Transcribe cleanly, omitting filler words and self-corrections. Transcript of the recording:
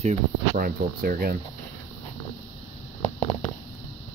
YouTube, Brian Phillips Airgun.